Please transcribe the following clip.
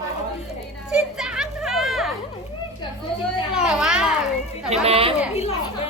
ชินจังค่ะ แต่ว่า เห็นไหม